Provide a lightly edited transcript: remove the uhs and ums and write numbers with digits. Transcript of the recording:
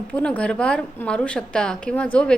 संपूर्ण घरभार मारू शकता किंवा जो.